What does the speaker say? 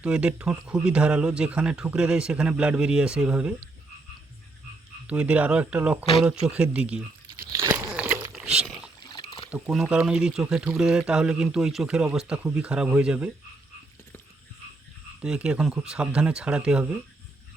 তো এদের ঠোঁট খুবই ধারালো, যেখানে ঠুকরে দেয় সেখানে ব্লাড বেরিয়ে আসে এভাবে। তো এদের আরও একটা লক্ষ্য হলো চোখের দিকে। তো কোনো কারণে যদি চোখে ঠুকরে দেয় তাহলে কিন্তু ওই চোখের অবস্থা খুবই খারাপ হয়ে যাবে। তো একে এখন খুব সাবধানে ছাড়াতে হবে।